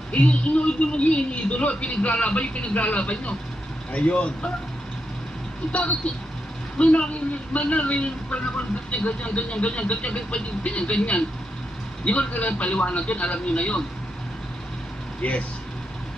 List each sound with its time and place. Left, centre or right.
0.1 s speech: left
5.7 s a man's voice: left
15.2 s speech: left